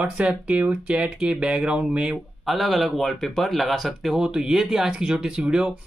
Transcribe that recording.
WhatsApp के chat के background में अलग अलग वॉलपेपर लगा सकते हो। तो ये थी आज की छोटी सी वीडियो।